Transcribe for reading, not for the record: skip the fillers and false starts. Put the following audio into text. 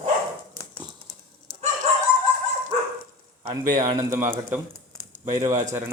அன்பே ஆனந்தமாகட்டும். பைரவாச்சரணம்.